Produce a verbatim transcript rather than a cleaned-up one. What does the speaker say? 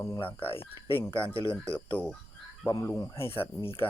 ำรุงร่างกาย เร่งการเจริญเติบโต บำรุงให้สัตว์มีการ